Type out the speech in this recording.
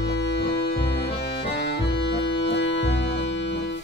(no speech)